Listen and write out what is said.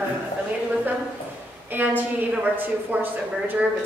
Affiliated with them. And he even worked to force a merger.